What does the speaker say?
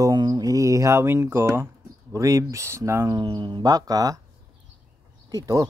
Yung iihawin ko, ribs ng baka, dito.